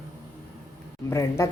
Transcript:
ബ്രെഡൊക്കെ.